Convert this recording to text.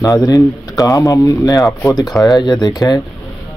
नाज़रीन, काम हमने आपको दिखाया, ये देखें।